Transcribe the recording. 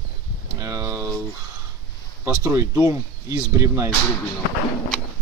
Построить дом из бревна, из рубленного.